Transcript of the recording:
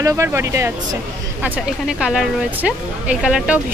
Over বডিটা যাচ্ছে। আচ্ছা, এখানে কালার রয়েছে, এই কালারটাও।